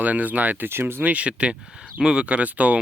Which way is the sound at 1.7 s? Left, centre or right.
Centre.